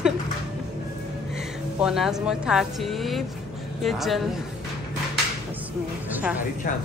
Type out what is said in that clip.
با نظم و ترتیب یه جل. خرید.